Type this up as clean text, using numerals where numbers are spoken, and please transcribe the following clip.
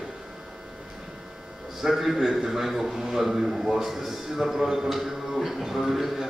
Закріпити майно комунальної власності на праві оперативного управління.